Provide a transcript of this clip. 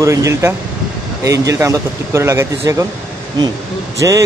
ইঞ্জিনটা, এই ইঞ্জিনটা আমরা তরতিব করে লাগাইতেছি এখন। যে।